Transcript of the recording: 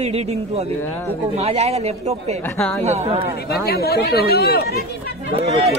Editing तो अभी वो आ जाएगा लैपटॉप पे। हाँ, लैपटॉप पे हुई है।